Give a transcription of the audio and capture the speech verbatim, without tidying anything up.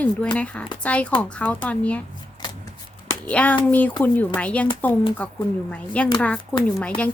หนึ่งด้วยนะคะ ใจของเขาตอนนี้ ยังมีคุณอยู่ไหม ยังตรงกับคุณอยู่ไหม ยังรักคุณอยู่ไหมยัง